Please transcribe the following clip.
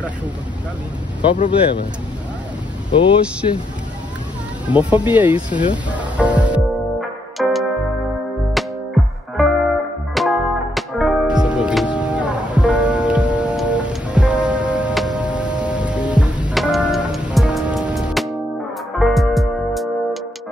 Qual o problema? Oxe. Homofobia isso, viu? Esse foi o vídeo.